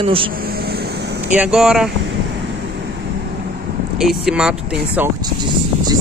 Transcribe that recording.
E agora, esse mato tem sorte de